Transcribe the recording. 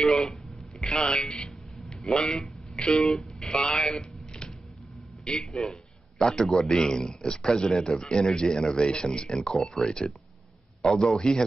0 times 1, 2, 5 equals. Dr. Gourdine is president of Energy Innovations Incorporated. Although he has